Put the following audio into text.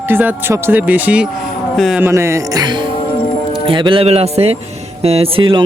একটি জাত সবচেয়ে বেশি মানে অ্যাভেলেবেল আছে শ্রীলঙ্কা।